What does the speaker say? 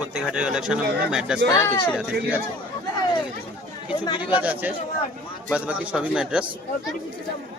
প্রত্যেক হাটের কালেকশনের মধ্যে ম্যাড্রাস পায়রা বেশি রাখেন, ঠিক আছে। এদিকে দেখুন কিছু গিরিবাজ আছে, বাদ বাকি সবই ম্যাড্রাস।